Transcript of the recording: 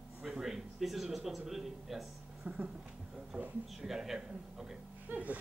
With rings. This is a responsibility. Yes. Should've got a haircut. Okay.